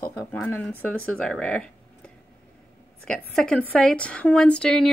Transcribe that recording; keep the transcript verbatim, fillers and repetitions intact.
Pulp up one, and so this is our rare. It's got Second Sight. Once during your